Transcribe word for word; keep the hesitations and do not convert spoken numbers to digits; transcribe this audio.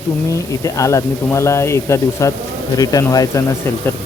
तुम्ही इथे आलात आणि तुम्हाला एका दिवसात रिटर्न व्हायचं नसेल तर.